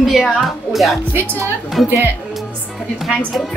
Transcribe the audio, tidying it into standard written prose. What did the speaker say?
Oder Quitte und der kann ich.